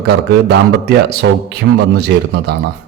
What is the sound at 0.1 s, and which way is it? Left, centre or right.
A man's voice, right.